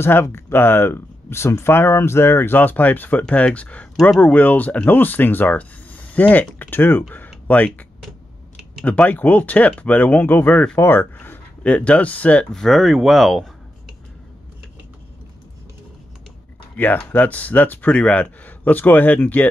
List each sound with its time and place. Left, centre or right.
0.0 s speech: left
3.3 s speech: left
7.4 s speech: left
8.8 s speech: left
12.5 s speech: centre
16.7 s speech: left